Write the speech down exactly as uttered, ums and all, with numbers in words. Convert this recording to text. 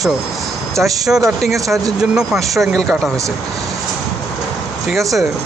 চারশো আর্থিংয়ের সাইজের জন্য পাঁচশো অ্যাঙ্গেল কাটা হয়েছে, ঠিক আছে।